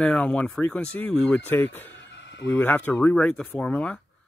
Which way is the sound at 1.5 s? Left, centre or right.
Left.